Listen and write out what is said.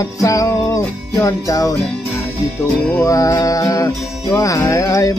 เศร้า ย้อนเจ้านั้นหน้าขี้ตั๋ว ตั๋วหายอ้าย